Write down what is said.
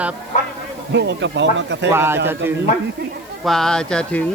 โอ้กระเป๋ามากระแทก กว่าจะถึง กว่าจะถึง